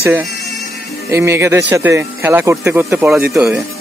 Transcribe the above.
এই মেঘেদের সাথে খেলা করতে করতে পরাজিত হয়ে।